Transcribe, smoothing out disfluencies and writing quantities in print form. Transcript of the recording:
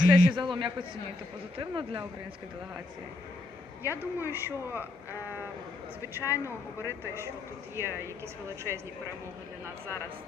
Сесію загалом як оцінюєте, позитивно для української делегації? Я думаю, що звичайно, говорити, що тут є якісь величезні перемоги для нас зараз,